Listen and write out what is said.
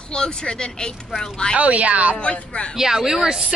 Closer than 8th row, like Oh yeah. 4th row. Yeah, we were so